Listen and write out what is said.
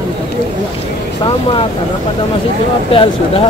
Tapi sama, karena pada masih di hotel sudah.